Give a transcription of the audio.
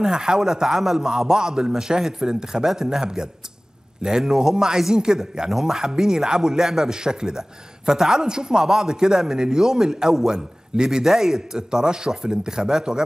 هحاول اتعامل مع بعض المشاهد في الانتخابات انها بجد، لأنه هم عايزين كده، يعني هم حابين يلعبوا اللعبة بالشكل ده. فتعالوا نشوف مع بعض كده من اليوم الأول لبداية الترشح في الانتخابات.